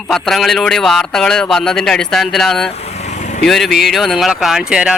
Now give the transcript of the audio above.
പത്രങ്ങളിലൂടെ വാർത്തകൾ വന്നതിന്റെ അടിസ്ഥാനത്തിലാണ് ഈ ഒരു വീഡിയോ നിങ്ങളെ കാണിച്ചു തരാൻ.